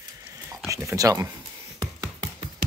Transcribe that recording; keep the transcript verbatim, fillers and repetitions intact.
Sniffing something.